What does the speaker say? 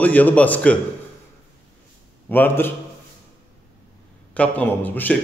Yalı baskı vardır. Kaplamamız bu şekilde.